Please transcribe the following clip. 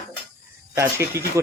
তা আজকে কি কি?